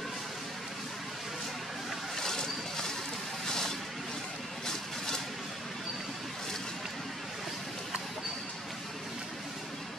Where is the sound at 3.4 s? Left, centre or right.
Centre.